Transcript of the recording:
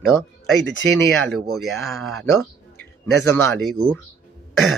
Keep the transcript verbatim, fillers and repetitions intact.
နော်အဲ့ဒီသီချင်းလေးရလို့ပေါ့ဗျာနော်နတ်စမလေးကို။